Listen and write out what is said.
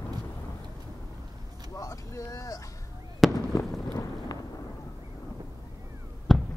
うわー、綺麗。